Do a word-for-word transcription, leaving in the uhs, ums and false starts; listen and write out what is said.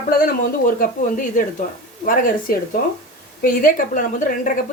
கப்பில் தான் நம்ம வந்து ஒரு கப்பு வந்து இது எடுத்தோம், வரகரிசி எடுத்தோம். இப்போ இதே கப்பில் நம்ம வந்து ரெண்டரை கப்பு.